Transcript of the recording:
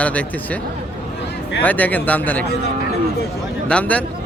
তারা দেখতেছে। ভাই দেখেন, দাম দেন একটু, দাম দেন।